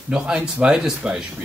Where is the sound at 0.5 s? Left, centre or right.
Centre.